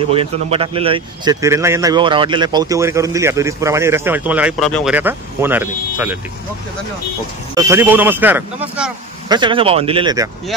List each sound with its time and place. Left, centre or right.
0.1 s speech: centre
7.5 s speech: centre
9.3 s speech: centre